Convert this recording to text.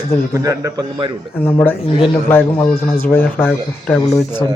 രണ്ട് പെങ്ങന്മാരുണ്ട്. നമ്മുടെ ഇന്ത്യന്റെ ഫ്ലാഗും അതുപോലെ തന്നെ അസർബൈജാൻ ഫ്ലാഗും ടേബിളിൽ വെച്ച്.